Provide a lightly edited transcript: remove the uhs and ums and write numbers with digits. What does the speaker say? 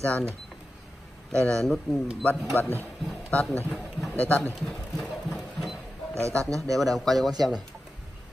Gian này. Đây là nút bắt bật này, tắt này, đây tắt này. Đây tắt nhá, đây bắt đầu quay cho các bác xem này.